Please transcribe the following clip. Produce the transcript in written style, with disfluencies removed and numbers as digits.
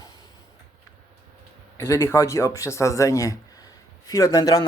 Jeżeli chodzi o przesadzenie filodendronu